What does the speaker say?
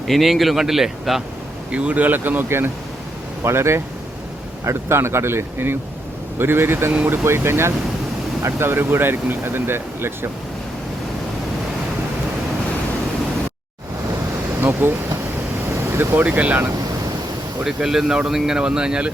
ഇനിയെങ്കിലും കണ്ടില്ലേ, ദാ ഈ വീടുകളൊക്കെ നോക്കിയാണ്, വളരെ അടുത്താണ് കടൽ. ഇനി ഒരു വേരി തെങ്ങും കൂടി പോയി കഴിഞ്ഞാൽ അടുത്ത ഒരു വീടായിരിക്കും അതിന്റെ ലക്ഷ്യം. നോക്കൂ, ഇത് കോടിക്കല്ലാണ്. കോടിക്കല്ലിൽ നിന്ന് അവിടെ നിന്ന് ഇങ്ങനെ വന്നു കഴിഞ്ഞാൽ